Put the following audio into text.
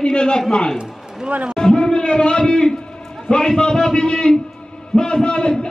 إلى ذاك معنا. الجرم الإرهابي وعصاباته ما زالت.